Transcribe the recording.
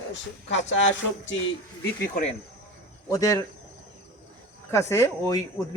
কাঁচা সবজি বিক্রি করেন, ওদের কাছে ওই উদ্ভিদ।